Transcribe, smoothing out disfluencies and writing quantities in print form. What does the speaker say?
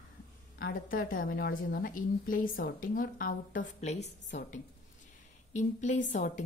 അടുത്ത terminology എന്ന് പറഞ്ഞാൽ in place sorting or out of place sorting. In place sorting.